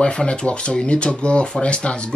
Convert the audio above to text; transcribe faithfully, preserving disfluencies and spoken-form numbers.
Wi-Fi network. So you need to go, for instance,